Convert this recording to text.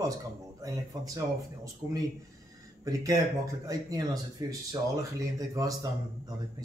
Kan word eintlik van self nie. Ons kom nie by die kerk maklik uit nie en as dit vir jou sosiale geleentheid was, dan het mens